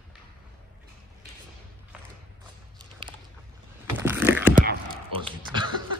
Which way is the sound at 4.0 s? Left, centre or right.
Centre.